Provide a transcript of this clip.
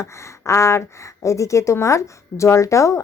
আর এদিকে তোমার জলটাও।